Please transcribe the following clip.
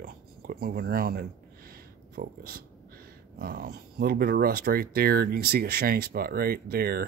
Quit moving around and focus. A little bit of rust right there. You can see a shiny spot right there.